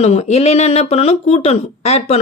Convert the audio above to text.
இல்லைன்னா என்ன பண்ணணும்? கூட்டணும், ஆட் பண்ணணும்.